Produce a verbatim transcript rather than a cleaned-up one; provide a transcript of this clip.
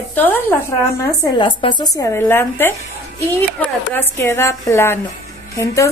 Todas las ramas se las paso hacia adelante y por atrás queda plano. Entonces,